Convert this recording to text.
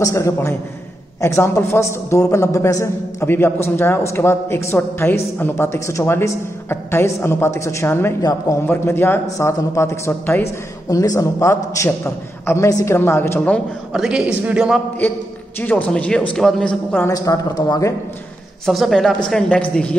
करके पढ़ें। Example first 2 रुपये 90 पैसे अभी भी आपको समझाया। उसके बाद 128 अनुपात 144, 28 अनुपात 196, ये आपको होमवर्क में दिया है, 7 अनुपात 128, 19 अनुपात 76। अब मैं इसी क्रम में आगे चल रहा हूँ और देखिए इस वीडियो में आप एक चीज़ और समझिए, उसके बाद मैं सबको कराना स्टार्ट करता हूँ आगे। सबसे पहले आप इसका इंडेक्स देखिए।